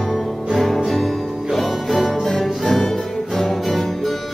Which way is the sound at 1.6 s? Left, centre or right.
Centre.